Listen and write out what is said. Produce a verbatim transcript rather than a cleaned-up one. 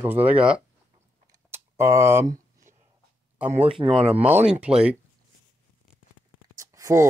That I got. Um, I'm working on a mounting plate for.